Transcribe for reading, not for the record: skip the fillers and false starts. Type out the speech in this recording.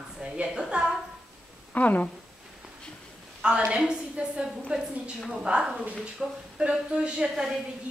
Je to tak? Ano. Ale nemusíte se vůbec ničeho bát, holubičko, protože tady vidím.